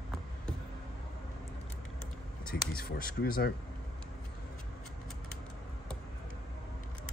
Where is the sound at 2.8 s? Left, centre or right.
Left.